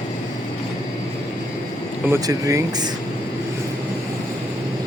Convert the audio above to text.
হচ্ছে ড্রিঙ্কস।